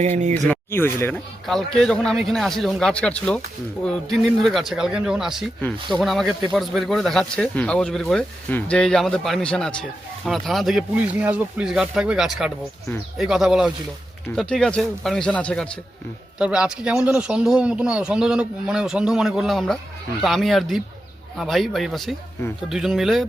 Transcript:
নিয়ে গেছে। কি হয়েছিল এখানে? কালকে যখন আমি এখানে আসি, যখন গাছ কাটছিল, ও 3 দিন ধরে কাটছে। কালকে আমি যখন আসি তখন আমাকে পেপারস বের করে দেখাচ্ছে, কাগজ বের করে যে এই যে আমাদের পারমিশন আছে, আমরা থানা থেকে পুলিশ নিয়ে আসবো, পুলিশ গার্ড থাকবে, গাছ কাটবো, এই কথা বলা হয়েছিল। তো ঠিক আছে, পারমিশন আছে, কাটছে। তারপরে আজকে কেমন যেন সন্দেহ মতো না, সন্দেহজনক মানে সন্দেহ মনে করলাম আমরা। তো আমি আর দীপ, আমার ভাই বাড়ির পাশেই, তো দুজন মিলে।